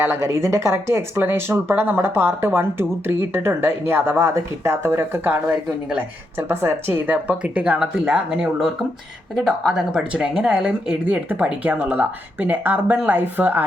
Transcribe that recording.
കാര്യം. ഇതിന്റെ correct explanation ഉൾപ്പെടെ നമ്മുടെ പാർട്ട് 1, 2, 3 ഇട്ടിട്ടുണ്ട്. ഇനി അഥവാ അത് കിട്ടാത്തവരൊക്കെ കാണുമായിരിക്കും കുഞ്ഞുങ്ങളെ, ചിലപ്പോൾ സെർച്ച് ചെയ്തപ്പോൾ കിട്ടി കാണത്തില്ല. അങ്ങനെയുള്ളവർക്കും കേട്ടോ അതങ്ങ് പഠിച്ചിട്ട് എങ്ങനെയായാലും എഴുതിയെടുത്ത് പഠിക്കുക എന്നുള്ളതാണ്. പിന്നെ അർബൻ ലൈഫ്.